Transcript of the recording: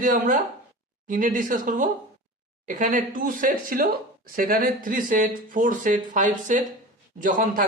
আমরা কি নিয়ে ডিসকাস করব? এখানে টু সেট ছিল, সেখানে three set, four set, five set যখন থাকবে।